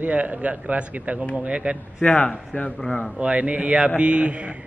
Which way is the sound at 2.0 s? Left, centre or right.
Left.